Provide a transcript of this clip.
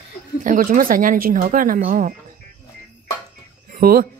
Anh có chúng nó xả nhà nên chuyện họ có nằm mà. Hả?